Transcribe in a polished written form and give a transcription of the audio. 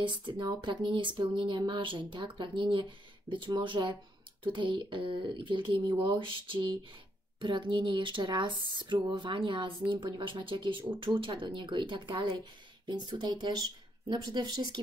Jest no, pragnienie spełnienia marzeń, tak? Pragnienie być może tutaj wielkiej miłości, pragnienie jeszcze raz spróbowania z nim, ponieważ macie jakieś uczucia do niego i tak dalej. Więc tutaj też, no przede wszystkim